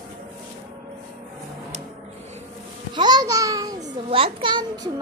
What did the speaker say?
Hello guys, welcome to